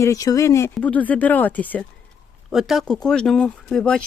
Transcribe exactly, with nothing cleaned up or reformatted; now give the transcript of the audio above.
Речовини будуть забиратися. Отак у кожному, ви бачите.